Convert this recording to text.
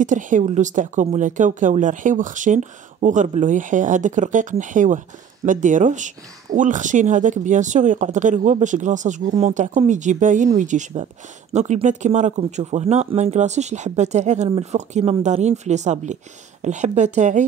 ترحيو اللوز تاعكم ولا كاوكاو ولا رحيوه خشين وغربلوه، يحي هذاك الرقيق نحيوه ما ديروهش، والخشين هذاك bien sûr يقعد غير هو باش glaçage gourmand تاعكم يجي باين ويجي شباب. Donc البنات كيما راكم تشوفوا هنا ما نكلاصيش الحبة تاعي غير من الفوق كيما مدارين في les sablés. الحبة تاعي.